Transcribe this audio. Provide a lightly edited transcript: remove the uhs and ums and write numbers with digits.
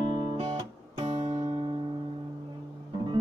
(no speech)